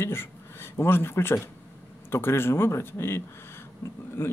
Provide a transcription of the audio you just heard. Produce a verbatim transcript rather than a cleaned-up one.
Видишь? Его можно не включать. Только режим выбрать и.